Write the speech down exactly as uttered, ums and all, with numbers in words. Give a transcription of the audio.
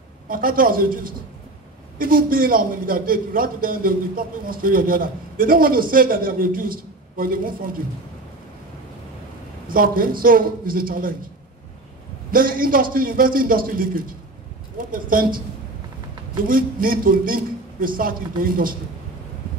MacArthur has reduced. Even Bill and Melinda Gates, you write to them, they will be talking one story or the other. They don't want to say that they have reduced, but they won't fund you. Is that okay? So it's a challenge. Then industry, university industry linkage. To what extent do we need to link research into industry?